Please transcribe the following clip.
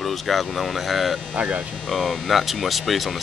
Those guys when I want to have I got you. Not too much space on the